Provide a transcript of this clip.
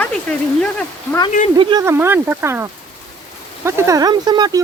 ગાડી કરી લ્યો ને, માંડવીને ભીગલો તો માંડ ધકાણો. પછી તો રમસમાટી.